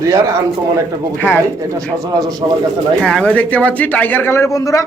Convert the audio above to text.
Rare uncommon একটা কবুতর ভাই, এটা সচরাচর সবার কাছে নাই। হ্যাঁ, আমিও দেখতে পাচ্ছি টাইগার কালারের বন্ধুরা।